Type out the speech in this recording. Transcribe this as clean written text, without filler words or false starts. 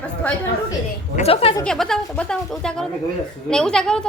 બસ ધોઈ ધોઈ તૂટી જાય. આ ચોખા છે કે? બતાવો તો, બતાવો તો, ઊંચા કરો તો. નહીં, ઊંચા કરો તો.